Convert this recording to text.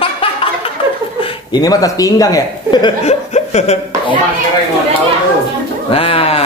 Ini mah tas pinggang ya. Oma sekarang yang ulang tahun tuh. Nah.